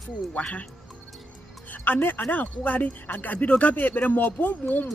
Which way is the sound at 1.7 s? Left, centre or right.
Left.